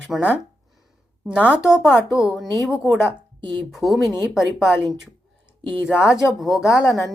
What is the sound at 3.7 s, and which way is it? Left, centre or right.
A woman's voice, centre.